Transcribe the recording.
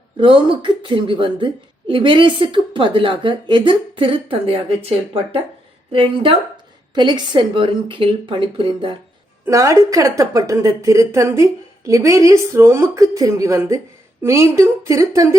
ரோமுக்கு திரும்பி வந்து லிபேரியஸுக்கு பதிலாக எதிர் திருத்தந்தையாக செயல்பட்ட இரண்டாம் பெலிக்ஸ் என்பவரின் கீழ் பணிபுரிந்தார். நாடு கடத்தப்பட்டிருந்த திருத்தந்தை லிபேரியஸ் ரோமுக்கு திரும்பி வந்து மீண்டும் திருத்தந்தை